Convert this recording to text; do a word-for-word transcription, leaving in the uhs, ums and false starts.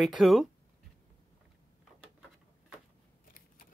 Cool.